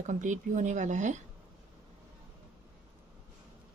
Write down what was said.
Complete भी होने वाला है।